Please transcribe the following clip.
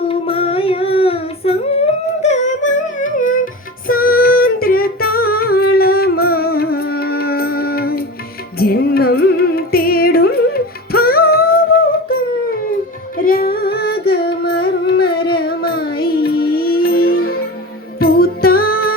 മായാ സംഗമം സാന്ദ്രതാളമായി ജന്മം തേടും ഭാവുകം രാഗമർമരമായി. പൂത്താ.